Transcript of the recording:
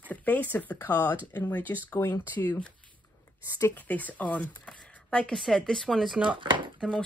the base of the card and we're just going to stick this on. Like I said, this one is not the most